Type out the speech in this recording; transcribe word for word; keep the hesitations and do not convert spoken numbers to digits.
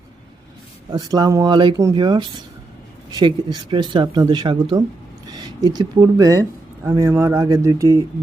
আসসালামু আলাইকুম ভিউয়ার্স, শেখ এক্সপ্রেসে আপনাদের স্বাগতম। ইতিপূর্বে আমি আমার আগের দুইটি।